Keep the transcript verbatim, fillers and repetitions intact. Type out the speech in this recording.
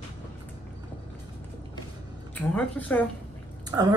Don't hurt yourself. I'm